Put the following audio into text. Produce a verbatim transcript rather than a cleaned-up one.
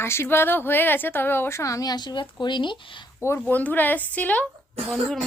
আশীর্বাদও হয়ে গেছে, তবে অবশ্য আমি আশীর্বাদ করিনি। ওর বন্ধুরা এসেছিল, বন্ধুর।